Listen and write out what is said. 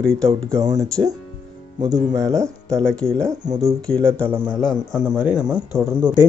Breath out கவனித்து முதுகு மேலே தலை கீழே, முதுகு கீழே தலை மேலே, அந்த மாதிரி நம்ம தொடர்ந்து ஒரு 10.